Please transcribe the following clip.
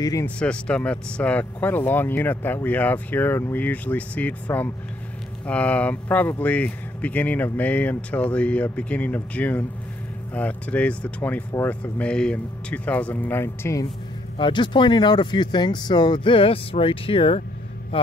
Seeding system. It's quite a long unit that we have here, and we usually seed from probably beginning of May until the beginning of June. Today's the 24th of May in 2019. Just pointing out a few things. So this right here,